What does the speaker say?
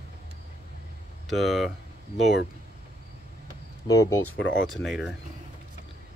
The lower bolts for the alternator.